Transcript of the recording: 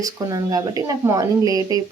చేసుకున్నాను కాబట్టి నాకు మార్నింగ్ లేట్ అయిపోయింది.